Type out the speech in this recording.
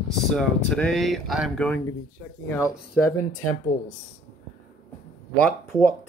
So today I'm going to be checking out 7 temples. Wat Puok